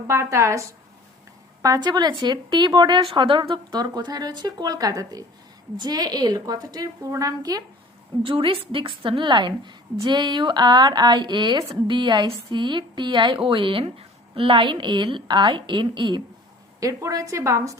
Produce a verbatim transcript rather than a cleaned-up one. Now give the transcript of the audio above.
বাতাস। পাঁচে বলেছে, টি বোর্ডের সদর দপ্তর কোথায় রয়েছে? কলকাতাতে। জে এল কথাটির পুরো নাম কি? Jurisdiction line. J U R I S D I C T I O N line L I N E. এরপর হচ্ছে বাম।